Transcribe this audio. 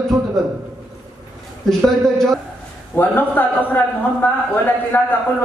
Dibin. Ji ber vê. والنقطة الأخرى المهمة والتي لا تقل.